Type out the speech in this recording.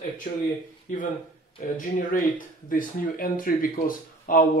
Actually even generate this new entry because our